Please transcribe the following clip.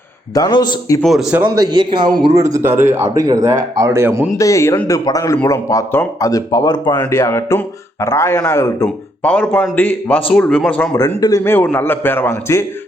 தனுஷ் இப்போ ஒரு சிறந்த இயக்கமாகவும் உருவெடுத்துட்டாரு அப்படிங்கிறத அவருடைய முந்தைய இரண்டு படங்கள் மூலம் பார்த்தோம். அது பவர் பாண்டி ஆகட்டும், ராயனாக இருக்கட்டும். பவர் பாண்டி வசூல் விமர்சனம் ரெண்டுலையுமே ஒரு நல்ல பேரை வாங்குச்சு.